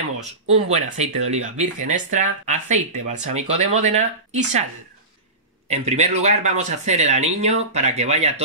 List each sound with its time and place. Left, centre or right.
0.2 s speech: centre
5.7 s speech: centre